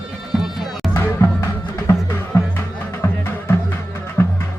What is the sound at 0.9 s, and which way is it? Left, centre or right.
Music, left.